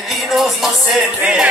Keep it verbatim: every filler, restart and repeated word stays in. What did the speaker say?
Dinos nu se.